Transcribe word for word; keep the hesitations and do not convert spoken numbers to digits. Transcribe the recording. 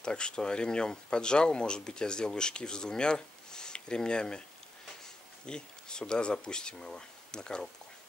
Так что ремнем поджал. Может быть, я сделаю шкив с двумя ремнями. И сюда запустим его на коробку.